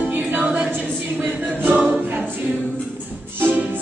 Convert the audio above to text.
You know that gypsy with the gold tattoo. She's